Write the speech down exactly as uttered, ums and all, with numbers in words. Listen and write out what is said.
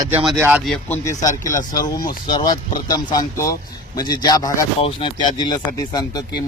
राज्यामध्ये आज एकोणतीस तारखेला सर्व सर्वात प्रथम सांगतो, म्हणजे ज्या भागात पाऊस नाही त्या जिल्ह्यासाठी सांगतो की.